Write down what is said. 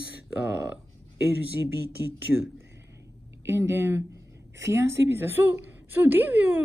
LGBTQ, and then fiancé visa. So they will.